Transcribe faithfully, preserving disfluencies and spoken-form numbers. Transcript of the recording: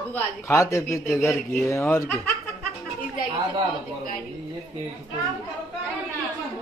खाते पीते घर की है और क्या।